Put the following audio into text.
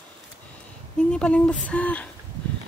Ini paling besar.